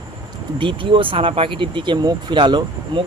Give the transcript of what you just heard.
দ্বিতীয় ছানা পাখিটির দিকে মুখ ফিরালো। মুখ।